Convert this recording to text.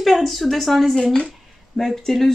Super 10 ou 200 les amis. Bah écoutez, le